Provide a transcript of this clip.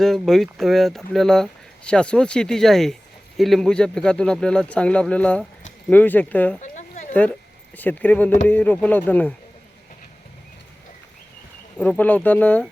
भवितव्यात आपल्याला शाश्वत शेती जी आहे ही लिंबूच्या पिकातून आपल्याला चांगलं आपल्याला मिळू शकतं. तर शेतकरी बंधूंनी रोपं लावताना.